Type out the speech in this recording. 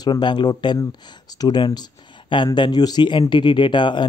From Bangalore, 10 students. And then you see NTT Data.